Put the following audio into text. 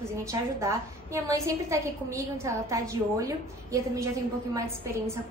Cozinha te ajudar. Minha mãe sempre tá aqui comigo, então ela tá de olho. E eu também já tenho um pouquinho mais de experiência.